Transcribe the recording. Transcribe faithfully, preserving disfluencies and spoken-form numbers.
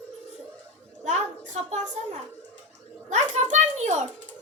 Lan kapansana. Lan kapanmıyor.